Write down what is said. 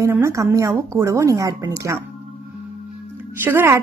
வேணும்னா கம்மியாகவும் கூடவோ நீங்கள் ஆட் பண்ணிக்கலாம். Sugar add